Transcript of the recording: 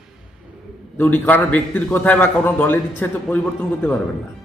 তো উনি কারোর ব্যক্তির কথায় বা কোনো দলের ইচ্ছায় তো পরিবর্তন করতে পারবেন না।